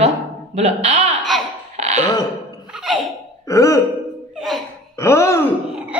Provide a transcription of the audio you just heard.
बोलो आ।